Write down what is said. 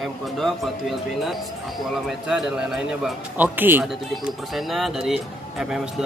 Ayam kodok, Hot Wheels Peanuts, Aqua Mecha, dan lain-lainnya Bang. Oke. Ada 70%-nya dari FMS.